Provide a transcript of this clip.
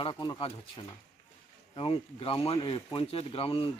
ছাড়া কোনো কাজ হচ্ছে না। এবং গ্রামীণ পঞ্চায়েত গ্রামীণ।